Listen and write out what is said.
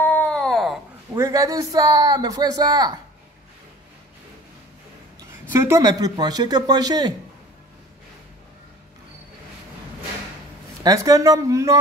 Regardez ça, mes frères, ça. Cet homme est plus penché que penché. Est-ce qu'un homme